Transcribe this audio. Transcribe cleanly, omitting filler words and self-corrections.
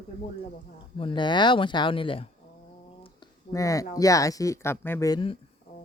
ไปบุญแล้วบ่คะ หมดแล้วเมื่อเช้านี้แหละ อ๋อ แม่ย่าอาชิกับแม่เบ้น อ๋อ